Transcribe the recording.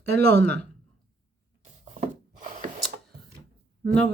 Elona. Nowy.